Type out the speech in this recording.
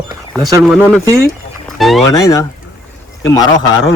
લસણ વનો નથી. હોવો નહીં ને, એ મારો હારો.